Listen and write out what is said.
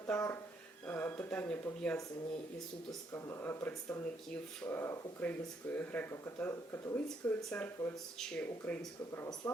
Татар, питання, пов'язані із утиском представників Української греко-католицької церкви чи Української православної.